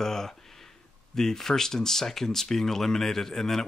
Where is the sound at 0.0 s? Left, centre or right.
Centre.